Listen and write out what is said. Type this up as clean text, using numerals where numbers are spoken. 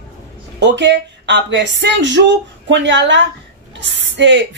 Ok, aprè 5 jou, kounye a la, se.